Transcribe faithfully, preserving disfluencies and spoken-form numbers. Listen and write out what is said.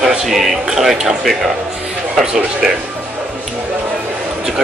新しい辛いキャンペーンがあるそうでして。